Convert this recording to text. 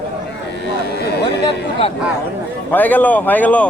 হয়ে গেল, হয়ে গেল।